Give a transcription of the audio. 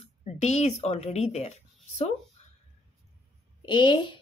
D is already there. So A